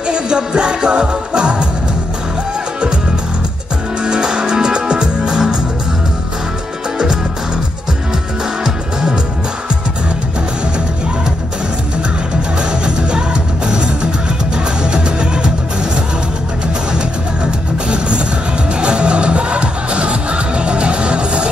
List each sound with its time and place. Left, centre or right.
0.0 s music: right
4.0 s music: right
12.8 s music: right
14.9 s music: right
17.8 s music: right